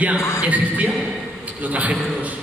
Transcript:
Ya existía, lo trajeron los